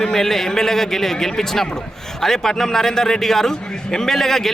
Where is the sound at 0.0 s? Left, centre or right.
Centre.